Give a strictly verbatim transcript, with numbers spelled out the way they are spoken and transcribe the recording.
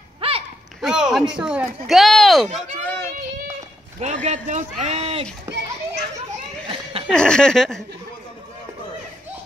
Go! I'm sorry. I'm sorry. Go! Go get those eggs!